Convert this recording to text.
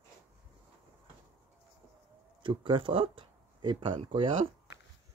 Cukorfalat, éppen kajál.